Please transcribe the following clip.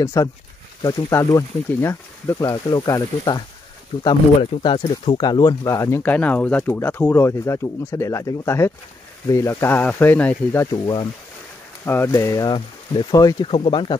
Sân cho chúng ta luôn quý anh chị nhé. Tức là cái lô cà là chúng ta mua là chúng ta sẽ được thu cà luôn, và những cái nào gia chủ đã thu rồi thì gia chủ cũng sẽ để lại cho chúng ta hết. Vì là cà phê này thì gia chủ để phơi chứ không có bán cà.